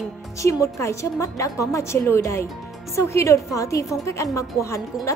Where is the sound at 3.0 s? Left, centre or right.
Left.